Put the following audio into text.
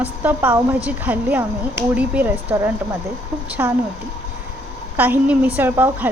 मस्त पावभाजी खाल्ली आम्ही उडुपी रेस्टॉरंटमध्ये, खूप छान होती. काहींनी मिसळपाव खाल्ला.